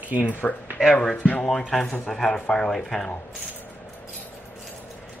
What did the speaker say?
Forever. It's been a long time since I've had a Fire-Lite panel.